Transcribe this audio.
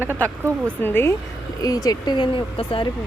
తక్కువ పూసింది ఈ చెట్టు. కానీ ఒక్కసారి.